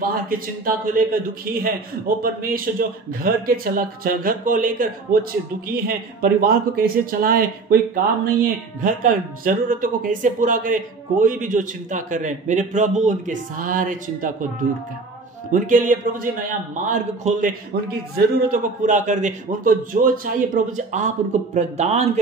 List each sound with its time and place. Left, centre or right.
0.0 s speech: right